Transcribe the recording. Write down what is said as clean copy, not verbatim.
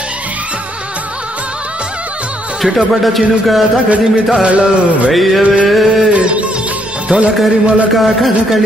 చిటపట చినుక తకదిమి తాళం వెయ్యవే, తొలకరి మొలక కథకళి.